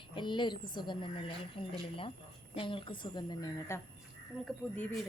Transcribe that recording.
എല്ലാവർക്കും സുഖം തന്നെയല്ലേ? അൽഹംദുലില്ലാ, ഞങ്ങൾക്ക് സുഖം തന്നെയാണ് കേട്ടോ. നമുക്ക് പുതിയ വീട്.